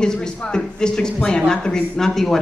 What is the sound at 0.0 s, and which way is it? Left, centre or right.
Speech, centre.